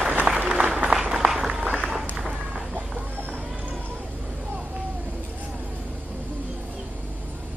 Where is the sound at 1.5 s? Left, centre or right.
Right.